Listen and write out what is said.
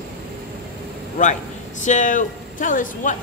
Right. So tell us, what